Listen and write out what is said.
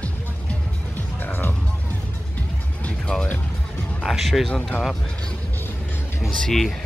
What do you call it? Ashtrays on top. You can see.